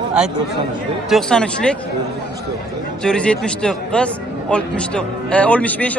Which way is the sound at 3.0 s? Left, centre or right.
Centre.